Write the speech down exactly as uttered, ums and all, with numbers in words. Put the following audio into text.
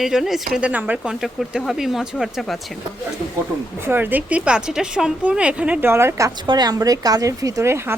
এর জন্য স্ক্রিনের নাম্বার কন্ট্যাক্ট করতে হবে, ইমো হোয়াটসঅ্যাপ আছে। একদম কটন। স্যার, দেখতেই পাচ্ছি এটা সম্পূর্ণ এখানে ডলার কাজ করে, এমব্রয়ডারি কাজের ভিতরে হাত।